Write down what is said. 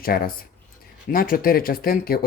Ще раз. На 4 частинки.